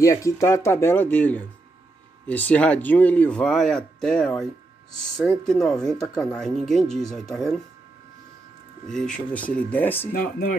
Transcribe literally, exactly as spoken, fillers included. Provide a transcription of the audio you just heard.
E aqui tá a tabela dele, ó. Esse radinho ele vai até, ó, cento e noventa canais, ninguém diz aí, tá vendo? Deixa eu ver se ele desce. Não, não.